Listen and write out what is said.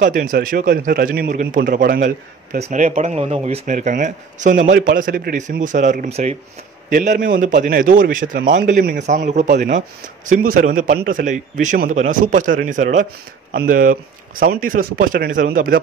Sivakarthikeyan sir, Rajini Murugan போன்ற படங்கள் plus நிறைய படங்களை வந்து அவங்க யூஸ் பண்ணியிருக்காங்க. ஸோ இந்த மாதிரி பல செலிபிரிட்டி, சிம்பு சாராக இருக்கட்டும் சரி, எல்லாருமே வந்து பார்த்தீங்கன்னா ஏதோ ஒரு விஷயத்தில் மாங்கல்யம் நீங்கள் சாங்கில் கூட பார்த்தீங்கன்னா சிம்பு சார் வந்து பண்ணுற சில விஷயம் வந்து பார்த்தீங்கன்னா சூப்பர் ஸ்டார் ரஜினி சாரோட அந்த 70s super star Rajini sir வந்து அப்படி தான்.